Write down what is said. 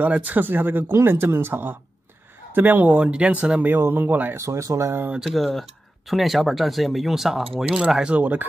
要来测试一下这个功能正门场啊。这边我锂电池呢没有弄过来，所以说呢这个充电小板暂时也没用上啊。我用的呢还是我的。